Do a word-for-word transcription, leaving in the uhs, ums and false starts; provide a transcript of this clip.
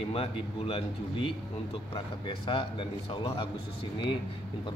Di bulan Juli untuk perangkat desa dan insya Allah Agustus ini.